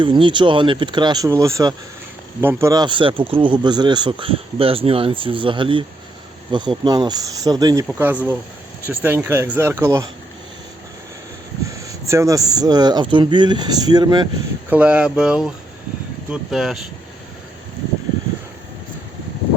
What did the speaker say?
Нічого не підкрашувалося. Бампера все по кругу, без рисок, без нюансів взагалі. Вихлопна нас в середині показував, чистенька, як зеркало. Це у нас автомобіль з фірми Клебел. Тут теж.